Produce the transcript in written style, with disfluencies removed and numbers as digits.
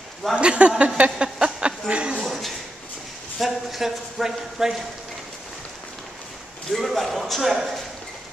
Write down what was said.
Right, right, left, left, right, right. Do it right, don't trip.